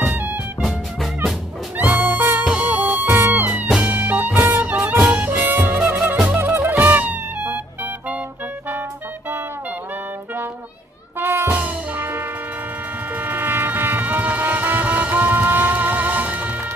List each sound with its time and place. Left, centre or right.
1.8 s music: right
11.1 s music: right
11.5 s music: right